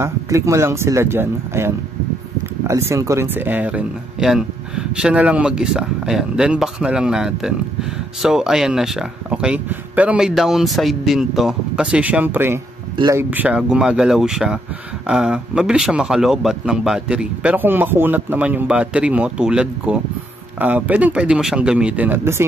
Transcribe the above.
Click mo lang sila dyan. Ayan. Alisin ko rin si Erin. Ayan. Siya na lang mag-isa. Ayan. Then back na lang natin. So, ayan na siya. Okay? Pero may downside din to. Kasi syempre, live siya, gumagalaw siya. Mabilis siya makalobat ng battery. Pero kung makunat naman yung battery mo, tulad ko, pwedeng-pwede mo siyang gamitin. At the same